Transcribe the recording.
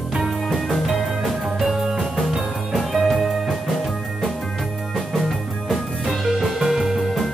(no speech)